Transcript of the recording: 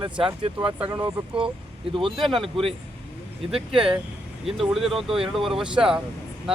ಶಾಂತಿಯುತವಾಗಿ ತಗೊಂಡು ಹೋಗ್ಬೇಕು. ಇದು ಒಂದೇ ನನ್ನ ಗುರಿ. ಇದಕ್ಕೆ ಇನ್ನು ಉಳಿದಿರೋದು 2.5 ವರ್ಷ.